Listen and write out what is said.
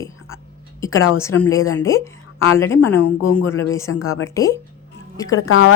ఇక్కడ అవసరం లేదండి, ఆల్రెడీ మనం గోంగూరలో వేసాం కాబట్టి. ఇక్కడ.